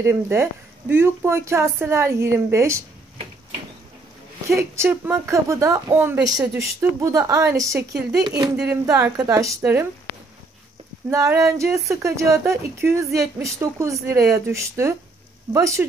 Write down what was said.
İndirimde. Büyük boy kaseler 25. Kek çırpma kabı da 15'e düştü. Bu da aynı şekilde indirimde arkadaşlarım. Narenciye sıkacağı da 279 liraya düştü. Başucu